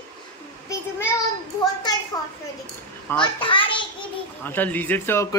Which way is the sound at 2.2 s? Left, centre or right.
Centre.